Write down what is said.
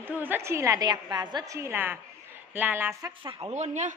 Thư rất chi là đẹp và rất chi là sắc sảo luôn nhá.